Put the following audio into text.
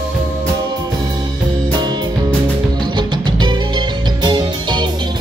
(no speech)